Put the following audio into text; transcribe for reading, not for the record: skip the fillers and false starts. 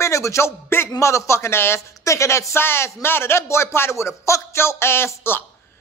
In there with your big motherfucking ass, thinking that size matter. That boy probably would have fucked your ass up.